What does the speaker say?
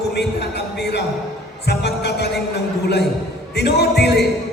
Kumita ng pera sa pagtatanim ng gulay. Tinuod dili.